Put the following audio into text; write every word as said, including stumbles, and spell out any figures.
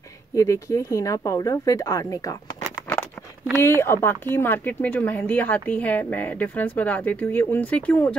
ये देखिए, हीना powder with arnica. ये बाकी मार्केट में जो मेहंदी आती है, मैं डिफरेंस बता देती हूँ, ये उनसे क्यों।